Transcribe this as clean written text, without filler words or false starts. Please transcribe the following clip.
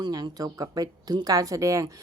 หยังจบก็ไปถึงการแสดง